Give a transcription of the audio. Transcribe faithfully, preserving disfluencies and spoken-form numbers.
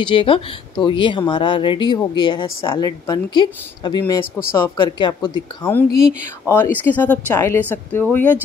लीजिएगा। तो ये हमारा रेडी हो गया है सैलड बन के। अभी मैं इसको सर्व करके आपको दिखाऊंगी और इसके साथ आप चाय ले सकते हो या।